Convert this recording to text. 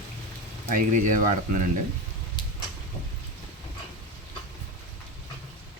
ఐగ్రీజ్ వాడుతున్నానండి.